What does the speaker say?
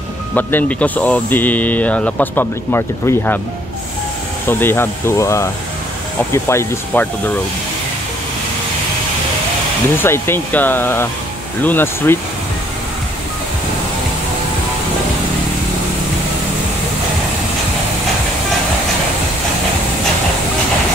But then because of the La Paz Public Market rehab, so they have to occupy this part of the road. This is, I think, Luna Street.